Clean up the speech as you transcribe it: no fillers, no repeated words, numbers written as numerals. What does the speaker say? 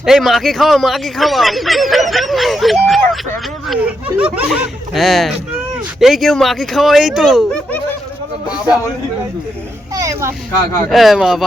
এই মাকে খাওয়াও, মাকে খাওয়াও। হ্যাঁ, এই কেউ মাকে খাওয়াও, এই তো। হ্যাঁ মা।